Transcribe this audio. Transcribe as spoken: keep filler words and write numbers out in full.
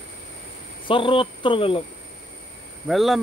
സർവത്ര വെള്ളം വെള്ളം.